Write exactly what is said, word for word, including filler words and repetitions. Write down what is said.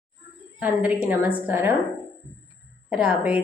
అందరికీ నమస్కారం. రాబోయే.